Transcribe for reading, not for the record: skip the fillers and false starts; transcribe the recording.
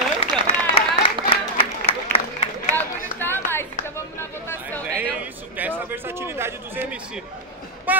Caraca! O bagulho tá a mais, então vamos na votação, Mas é isso, tem essa versatilidade dos MC.